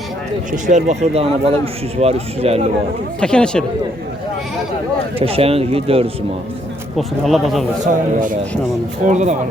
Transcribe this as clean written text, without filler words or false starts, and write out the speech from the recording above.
Keçilər baxır da ana bala 300 var, 350 var. Təkə neçədir? Kəşənin 400 manat. Olsun, Allah bazar versin. Allah razı olsun. Orada da var.